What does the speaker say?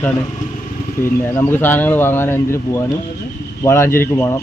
ആണ്. പിന്നെ നമുക്ക് സാധനങ്ങൾ വാങ്ങാനും എന്തിനു പോകാനും വളാഞ്ചേരിക്ക് പോകണം.